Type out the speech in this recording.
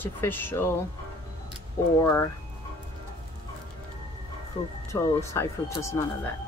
Artificial or fructose, high fructose, none of that.